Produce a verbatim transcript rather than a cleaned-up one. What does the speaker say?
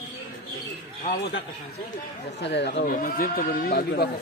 ها و دغه شان. ښه ده دغه. بابي.